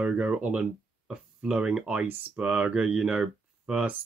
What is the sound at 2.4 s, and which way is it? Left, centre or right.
Speech, centre.